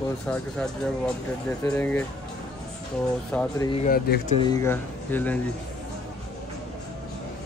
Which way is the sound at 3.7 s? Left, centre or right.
Left.